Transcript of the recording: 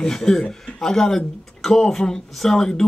I got a call from, sound like a dude.